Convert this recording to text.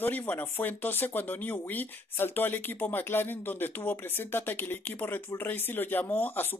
Y bueno, fue entonces cuando Newey saltó al equipo McLaren, donde estuvo presente hasta que el equipo Red Bull Racing lo llamó a su